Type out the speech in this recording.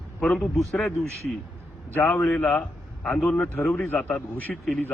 परंतु दुसऱ्या दिवशी ज्या वेळेला आंदोलनं ठरवली जातात, घोषित केली.